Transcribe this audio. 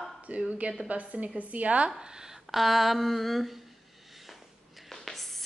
To get the bus to Nicosia.